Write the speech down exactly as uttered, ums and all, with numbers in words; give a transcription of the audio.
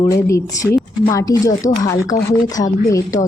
দিচ্ছি। মাটি যত হালকা হয়ে থাকবে তত।